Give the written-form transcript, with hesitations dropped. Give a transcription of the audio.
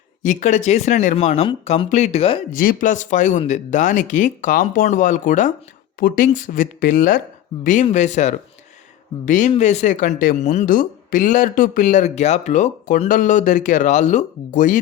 ఇక్కడ చేసిన నిర్మాణం కంప్లీట్గా G+5 ఉంది. దానికి కాంపౌండ్ వాల్ కూడా పుట్టింగ్స్ with pillar beam వేశారు. బీమ్ వేసే కంటే ముందు pillar to pillar గ్యాప్లో కొండల్లో దొరికే రాళ్ళు గొయ్యి.